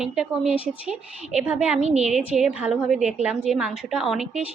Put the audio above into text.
অনেকটা কমে এসেছে। এভাবে আমি নেড়ে চেড়ে ভালোভাবে দেখলাম যে মাংসটা অনেকটাই।